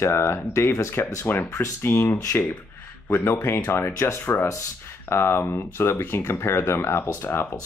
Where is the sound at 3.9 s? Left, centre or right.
Left.